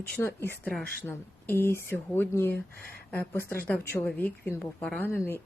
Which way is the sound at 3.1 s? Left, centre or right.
Left.